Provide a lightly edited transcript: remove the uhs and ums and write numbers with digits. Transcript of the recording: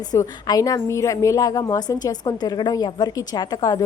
అయినా మీలాగా మోసం చేసుకొని తిరగడం ఎవ్వరికీ చేత కాదు.